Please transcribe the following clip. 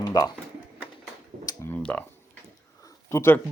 Да. Да. Тут як.